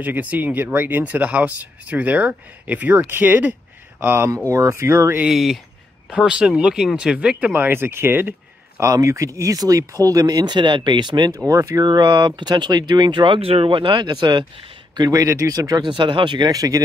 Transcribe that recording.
As you can see, you can get right into the house through there. If you're a kid, or if you're a person looking to victimize a kid, you could easily pull them into that basement. Or if you're potentially doing drugs or whatnot, that's a good way to do some drugs inside the house. You can actually get